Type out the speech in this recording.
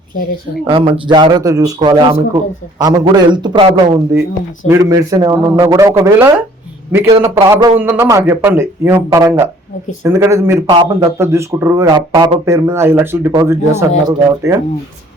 సరే సార్. మంచి జాగ్రత్త చూసుకోవాలి. ఆమెకు కూడా హెల్త్ ప్రాబ్లం ఉంది. మీరు మెడిసిన్ ఏమైనా ఉన్నా కూడా, ఒకవేళ మీకు ఏదైనా ప్రాబ్లం ఉందన్నా మాకు చెప్పండి ఏం పరంగా. Okay sir. ఎందుకంటే మీరు పాపను దత్తత తీసుకుంటారు, ఆ పాప పేరు మీద 5 లక్షలు డిపాజిట్ చేస్తున్నారు కాబట్టి.